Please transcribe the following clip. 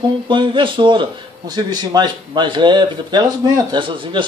Com a inversora, um serviço mais leve, porque elas aguentam, essas inversoras.